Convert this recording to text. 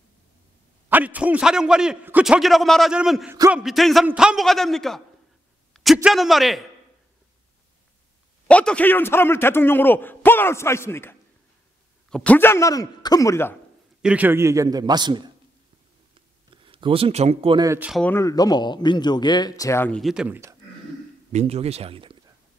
아니, 총사령관이 그 적이라고 말하지 않으면 그 밑에 있는 사람 다 뭐가 됩니까? 죽자는 말이에요. 어떻게 이런 사람을 대통령으로 뽑아놓을 수가 있습니까? 그 불장난은 큰물이다. 이렇게 여기 얘기했는데 맞습니다. 그것은 정권의 차원을 넘어 민족의 재앙이기 때문이다. 민족의 재앙이 됩니다.